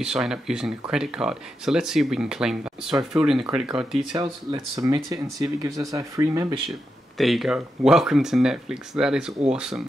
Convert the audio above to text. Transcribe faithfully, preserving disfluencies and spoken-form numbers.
You sign up using a credit card. So let's see if we can claim that. So I filled in the credit card details. Let's submit it and see if it gives us our free membership. There you go. Welcome to Netflix. That is awesome.